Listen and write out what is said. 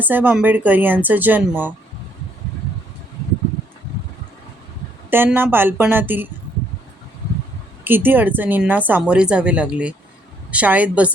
बाबासाहेब आंबेडकर यांचा जन्म, त्यांना बालपणातील किती अडचणींना सामोरे जावे लागले. शाळेत बसत.